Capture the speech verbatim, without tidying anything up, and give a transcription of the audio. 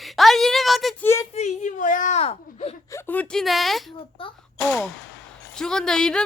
아, 이름이 어때 디에스 이십오야. 웃기네. 죽었다? 어. 죽었는데 이름.